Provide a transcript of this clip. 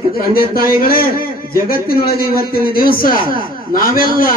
ತಂದೆ ತಾಯಿಗಳೇ, ಜಗತ್ತಿನೊಳಗೆ ಇವತ್ತಿನ ದಿವಸ ನಾವೆಲ್ಲ.